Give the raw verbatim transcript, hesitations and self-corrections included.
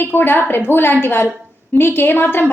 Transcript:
కూడా ప్రభువు లాంటి వారు. మీకేమాత్రం.